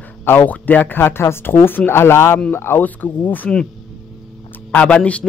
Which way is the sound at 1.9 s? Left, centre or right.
Left.